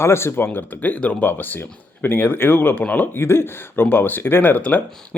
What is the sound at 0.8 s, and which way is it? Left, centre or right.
Speech, left.